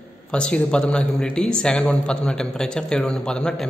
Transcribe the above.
First இது பார்த்தோம்னா humidity, second one பார்த்தோம்னா temperature, third one பார்த்தோம்னா.